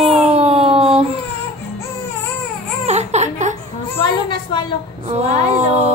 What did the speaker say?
Oh, swallow na, swallow. Swallow.